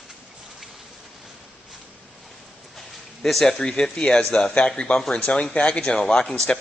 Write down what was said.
This F-350 has the factory bumper and towing package and a locking step.